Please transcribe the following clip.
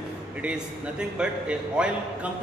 It is nothing but a oil company.